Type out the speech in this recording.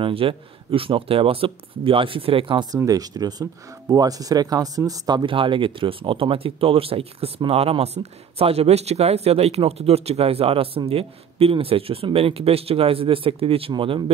Önce 3 noktaya basıp Wi-Fi frekansını değiştiriyorsun. Bu Wi-Fi frekansını stabil hale getiriyorsun. Otomatikte olursa iki kısmını aramasın. Sadece 5 GHz ya da 2.4 GHz'i arasın diye birini seçiyorsun. Benimki 5 GHz'i desteklediği için modem.